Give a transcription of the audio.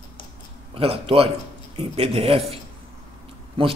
Relatório em PDF.